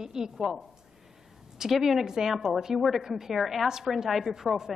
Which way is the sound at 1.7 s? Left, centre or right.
Centre.